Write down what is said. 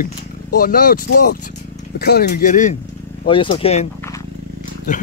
Oh no, it's locked. I can't even get in. Oh yes, I can.